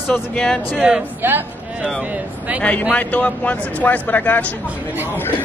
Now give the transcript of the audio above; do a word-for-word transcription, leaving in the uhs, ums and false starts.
Again too. Yes. Yep. So, Yes, yes. Thank you. hey, you might throw up once or twice, but I got you.